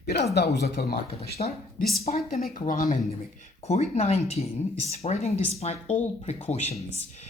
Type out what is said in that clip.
Biraz daha uzatalım arkadaşlar. Despite demek rağmen demek. COVID-19 is spreading despite all precautions.